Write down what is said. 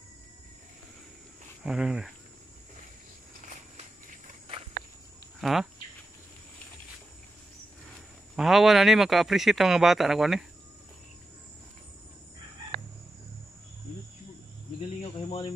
Ha? Mahawa na ni maka-appreciate ang mga bata na kuan ni. Nagalingaw kay mo.